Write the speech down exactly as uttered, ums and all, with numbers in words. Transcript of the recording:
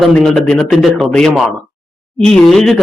നിങ്ങളുടെ ദിനത്തിന്റെ ഹൃദയമാണ്. ഈ ഏഴ്.